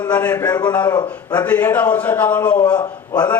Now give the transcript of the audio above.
ఉందని పేర్కొన్నారు. ప్రతి ఏటా వర్షాకాలంలో వరద